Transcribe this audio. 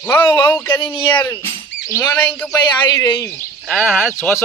વહુ વહુ કરીને યાર મોના કે ભાઈ આવી રહી. હા હા, 100.